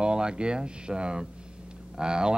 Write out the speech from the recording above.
All, I guess. I